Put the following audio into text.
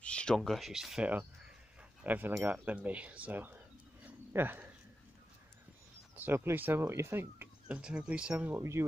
stronger, she's fitter, everything like that than me. So, yeah. So please tell me what you think, and please tell me what you